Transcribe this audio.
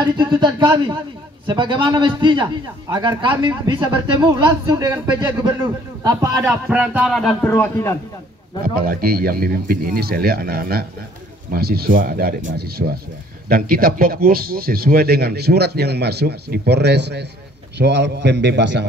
Tuntutan kami sebagaimana mestinya agar kami bisa bertemu langsung dengan PJ Gubernur tanpa ada perantara dan perwakilan. Apalagi yang memimpin ini saya lihat anak-anak mahasiswa, ada adik mahasiswa. Dan kita fokus sesuai dengan surat yang masuk di Polres soal pembebasan.